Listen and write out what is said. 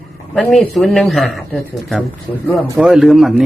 มันมี 015 ตัวสูตร ครับ สูตรร่วม โอ้ย ลืมอันนี้